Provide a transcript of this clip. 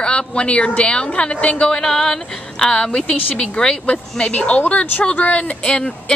Up, one ear down kind of thing going on. We think she'd be great with maybe older children in